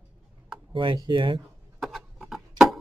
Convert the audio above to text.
Right here.